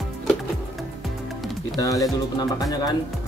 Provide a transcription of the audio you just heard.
Kita lihat dulu penampakannya kan.